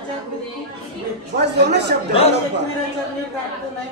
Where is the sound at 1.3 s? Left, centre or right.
Right.